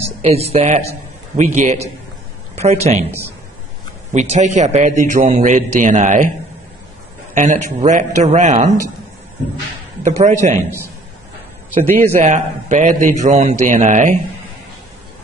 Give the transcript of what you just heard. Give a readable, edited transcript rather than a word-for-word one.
Is that we get proteins. We take our badly drawn red DNA and it's wrapped around the proteins. So there's our badly drawn DNA.